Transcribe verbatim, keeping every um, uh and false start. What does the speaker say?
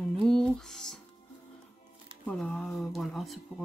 Nounours. Voilà, euh, voilà, c'est pour.